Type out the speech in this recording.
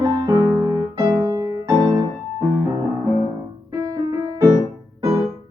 (no speech)